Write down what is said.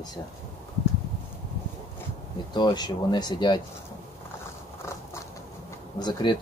Від того, що вони сидять в закритому.